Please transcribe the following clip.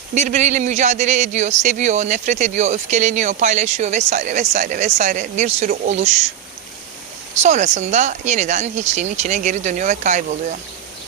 Birbiriyle mücadele ediyor, seviyor, nefret ediyor, öfkeleniyor, paylaşıyor vesaire vesaire vesaire. Bir sürü oluş. Sonrasında yeniden hiçliğin içine geri dönüyor ve kayboluyor.